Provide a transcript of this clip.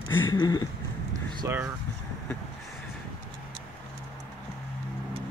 Sir.